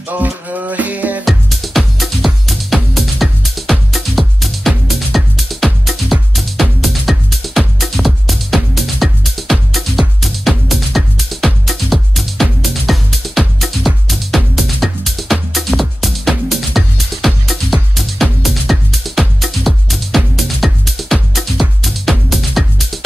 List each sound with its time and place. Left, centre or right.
0.1 s music: right
1.2 s music: centre